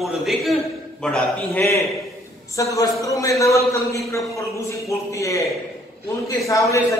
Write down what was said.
और अधिक बढ़ाती हैं। सदवस्त्रों में नवल कंगी प्रभु सी फूटती है। उनके सावले।